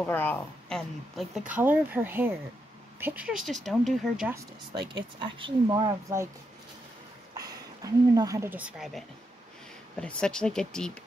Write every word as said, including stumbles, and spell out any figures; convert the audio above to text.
Overall, and like the color of her hair, pictures just don't do her justice. Like, it's actually more of like, I don't even know how to describe it, but it's such like a deep